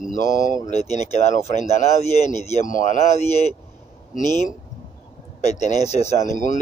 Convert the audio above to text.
No le tienes que dar ofrenda a nadie, ni diezmo a nadie, ni perteneces a ningún